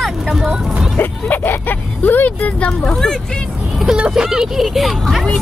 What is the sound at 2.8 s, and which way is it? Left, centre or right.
Speech, centre.